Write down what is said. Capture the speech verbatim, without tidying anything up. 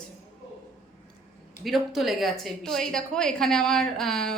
বিরক্ত লেগে আছে। তো এই দেখো, এখানে আমার।